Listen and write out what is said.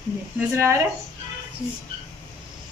नजर आ रहा है?